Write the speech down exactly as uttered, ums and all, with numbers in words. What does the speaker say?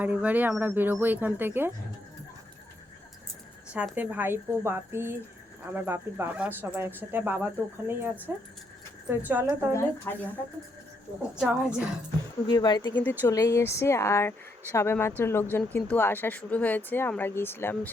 আর এবারে আমরা বেরোবো এখান থেকে, সাথে ভাইপো, বাপি, আমার বাপির বাবা সবাই একসাথে। বাবা তো ওখানেই আছে। তো চলো তাহলে যাওয়া যাক। বিয়ে বাড়িতে কিন্তু চলেই এসেছি, আর সবে মাত্র লোকজন কিন্তু আসা শুরু হয়েছে। আমরা গিয়েছিলাম।